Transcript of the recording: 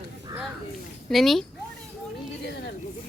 Leni.